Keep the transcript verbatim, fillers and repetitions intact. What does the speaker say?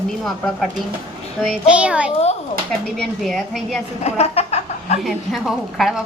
ચડ્ડીનું આપણે કટિંગ તો એ એ હોય. ચડ્ડી બેન ભેળા થઈ ગયા છે થોડા, એટલે ઉખાડવા.